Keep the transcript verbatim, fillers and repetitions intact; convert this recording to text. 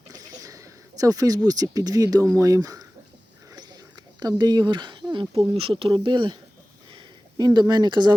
Це в Фейсбуці під відео моїм. Там, де Ігор, е, помню, що то робили. Він до мене казав.